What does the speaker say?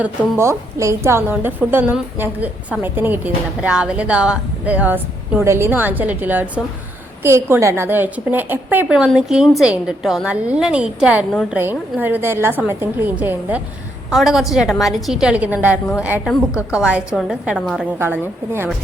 നിർത്തുമ്പോൾ ലേറ്റ് ആവുന്നതുകൊണ്ട് ഫുഡൊന്നും ഞങ്ങൾക്ക് സമയത്തിന് കിട്ടിയിരുന്നില്ല. അപ്പോൾ രാവിലെ ന്യൂഡൽഹിയിൽ നിന്ന് വാങ്ങിച്ച ലിറ്റിൽ ഹാർട്സും കേക്കും ഉണ്ടായിരുന്നു, അത് കഴിച്ചു. പിന്നെ എപ്പോഴെപ്പോഴും വന്ന് ക്ലീൻ ചെയ്യുന്നുണ്ട് കേട്ടോ. നല്ല നീറ്റായിരുന്നു ട്രെയിൻ. ഒരുവിധം എല്ലാ സമയത്തും ക്ലീൻ ചെയ്യുന്നുണ്ട്. അവിടെ കുറച്ച് ചേട്ടന്മാർ ചീട്ട് കളിക്കുന്നുണ്ടായിരുന്നു. ഏട്ടൻ ബുക്കൊക്കെ വായിച്ചുകൊണ്ട് കിടന്നുറങ്ങി കളഞ്ഞു. പിന്നെ ഞാൻ.